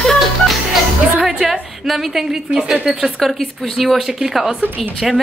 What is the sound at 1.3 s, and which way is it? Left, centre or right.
A woman's voice, centre.